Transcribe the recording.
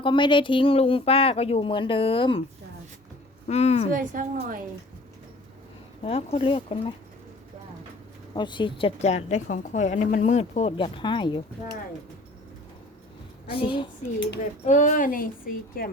ก็ไม่ได้ทิ้งลุงป้าก็อยู่เหมือนเดิม จ้ะ อืม ช่วยสักหน่อย แล้วเขาเลือกกันไหม จ้ะ เอาสีจัดๆได้ของค่อย อันนี้มันมืดโพดอยากให้อยู่ ใช่ อันนี้สีแบบ เออ นี่สีแจ่ม